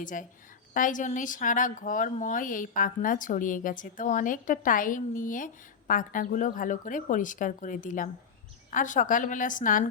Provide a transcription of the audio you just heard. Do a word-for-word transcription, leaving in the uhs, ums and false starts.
যায়, তাই জন্যই সারা ঘরময় এই পাখনা ছড়িয়ে গেছে। তো অনেকটা টাইম নিয়ে পাখনাগুলো ভালো করে পরিষ্কার করে দিলাম। আর সকালবেলা স্নান।